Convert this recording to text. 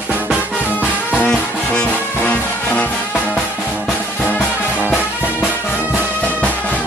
(no speech)